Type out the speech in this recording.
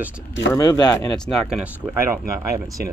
You remove that and it's not going to squeak. I don't know. I haven't seen it.